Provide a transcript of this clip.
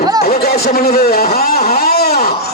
అవకాశం ఉన్నది. ఆహా.